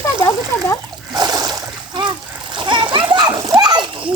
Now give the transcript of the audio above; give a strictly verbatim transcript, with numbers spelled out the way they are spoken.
দাও, দাও। হ্যাঁ।